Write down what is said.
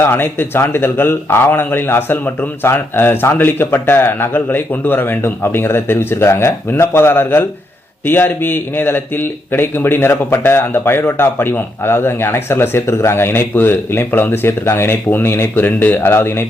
அனைத்து சான்றிதழ்கள், ஆவணங்களின் அசல் மற்றும் சான்றளிக்கப்பட்ட நகல்களை கொண்டு வர வேண்டும் அப்படிங்கிறத தெரிவிச்சிருக்கிறாங்க. விண்ணப்பதாரர்கள் டிஆர்பி இணையதளத்தில் கிடைக்கும்படி நிரப்பப்பட்ட அந்த பயோடேட்டா படிவம், அதாவது அங்கே அனெக்சரில் சேர்த்துருக்காங்க, இணைப்பில் வந்து சேர்த்துருக்காங்க. இணைப்பு 1, இணைப்பு 2, அதாவது இணைப்பு